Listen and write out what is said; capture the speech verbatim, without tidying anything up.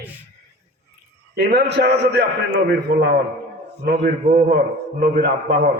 ইমান ছাড়া যদি আপনি নবীর ফোলা হন, নবীর বউ হন, নবীর আব্বা হন।